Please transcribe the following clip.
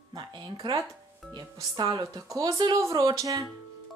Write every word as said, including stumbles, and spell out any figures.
Naenkrat je postalo tako zelo vroče,